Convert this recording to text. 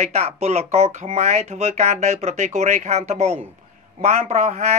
តពលករខ្មែរធ្វើការនៅប្រទេសកូរ៉េខាងត្បូងបានប្រហែល។